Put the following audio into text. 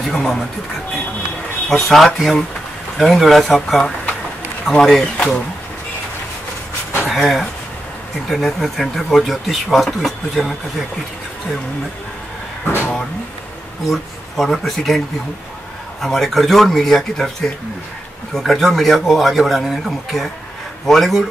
जी को हम आमंत्रित करते हैं। और साथ ही हम रविंद्र वोरा साहब का हमारे जो है international centre for Jyotish Vastu spiritual culture activity की तरफ से हूँ मैं, और पूर्व फॉर्मर प्रेसिडेंट भी हूँ। हमारे गड़जोड़ मीडिया की तरफ से, जो गड़जोड़ मीडिया को आगे बढ़ाने में इनका मुख्य है बॉलीवुड।